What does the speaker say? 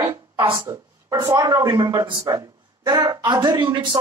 Pascal. But for now, remember this value. There are other units.